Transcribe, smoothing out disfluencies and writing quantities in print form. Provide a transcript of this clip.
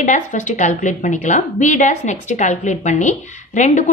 Dash first calculate பண்ணிக்கலாம். B dash next calculate பண்ணி ரெண்டுக்கும்.